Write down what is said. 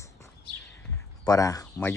Para mayor.